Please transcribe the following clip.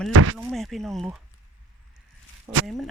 มันหล่นลงแม่พี่น้องดู เฮ้ย มัน